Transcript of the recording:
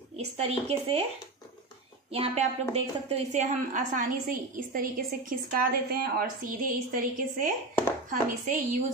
इस तरीके से यहाँ पे आप लोग देख सकते हो, इसे हम आसानी से इस तरीके से खिसका देते हैं और सीधे इस तरीके से हम इसे यूज।